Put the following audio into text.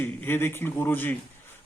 हे देखील गुरुजी.